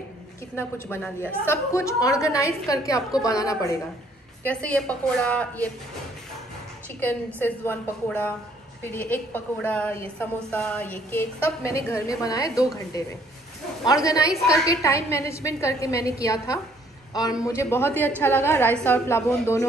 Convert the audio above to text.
कितना कुछ बना लिया। सब कुछ ऑर्गेनाइज करके आपको बनाना पड़ेगा। जैसे ये पकोड़ा, ये चिकन शेजवान पकोड़ा, फिर ये एक पकोड़ा, ये समोसा, ये केक, सब मैंने घर में बनाया 2 घंटे में। ऑर्गेनाइज करके, टाइम मैनेजमेंट करके मैंने किया था और मुझे बहुत ही अच्छा लगा। राइस और प्लाबोन दोनों।